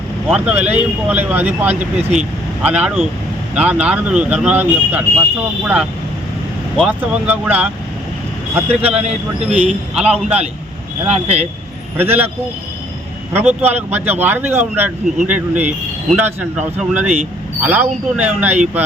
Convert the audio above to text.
వార్త వెలయింపవలే అధిప అని చెప్పేసి ఆనాడు నారదుడు ధర్మరాజు చెప్తాడు. వాస్తవంగా కూడా పత్రికలు అనేటువంటివి అలా ఉండాలి. ఎలా అంటే ప్రజలకు ప్రభుత్వాలకు మధ్య వారధిగా ఉండాల్సినటువంటి అవసరం ఉన్నది. అలా ఉంటూనే ఉన్నాయి.